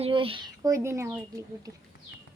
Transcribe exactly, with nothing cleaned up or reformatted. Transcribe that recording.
હોય, કોઈ દી ના હોય એટલી ગુટી.